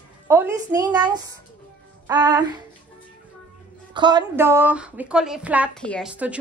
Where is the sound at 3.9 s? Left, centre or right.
Centre.